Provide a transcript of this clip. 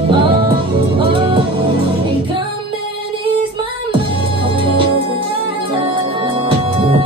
Oh, oh, and come and ease my mind.